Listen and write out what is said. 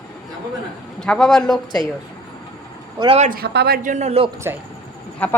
ঝাপাবার লোক চাই ওর। ওর আবার ঝাপাবার জন্য লোক চাই। ঝাপা।